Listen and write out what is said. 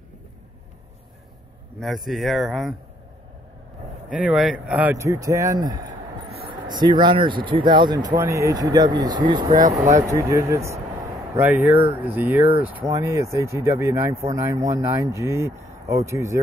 Messy hair, huh? Anyway, 210 Searunners, the 2020 HEW's Hewescraft. The last two digits right here is the year is 20. It's HEW 94919G020.